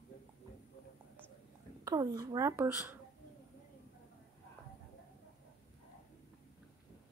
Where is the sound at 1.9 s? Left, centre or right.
Centre.